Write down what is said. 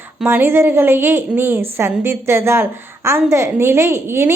மனிதர்களையே நீ சந்தித்ததால் அந்த நிலை இனி.